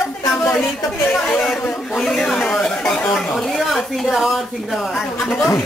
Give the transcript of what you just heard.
Tan bonito que recuerdo. Bolívar, sin grabar, sin grabar.